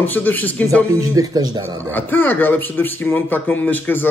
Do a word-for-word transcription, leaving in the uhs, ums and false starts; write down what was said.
Przede wszystkim to... Za pięć dych też da radę. A tak, ale przede wszystkim on taką myszkę za